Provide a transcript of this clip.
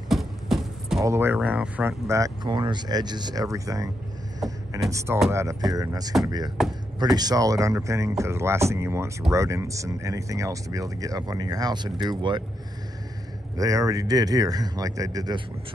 All the way around, front, back, corners, edges, everything, and install that up here. And that's going to be a pretty solid underpinning, because the last thing you want is rodents and anything else to be able to get up under your house and do what they already did here, like they did this one.